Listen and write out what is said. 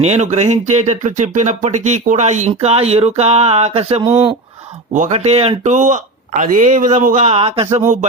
నేను గ్రహించేటట్లు చెప్పినప్పటికీ కూడా ఇంకా ఎరుక ఆకాశము ఒకటే అంటూ అదే విధముగా ఆకాశము.